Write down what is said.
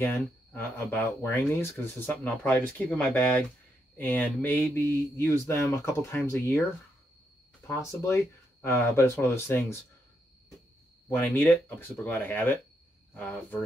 Again, about wearing these, because this is something I'll probably just keep in my bag and maybe use them a couple times a year, possibly. But it's one of those things, when I need it, I'll be super glad I have it.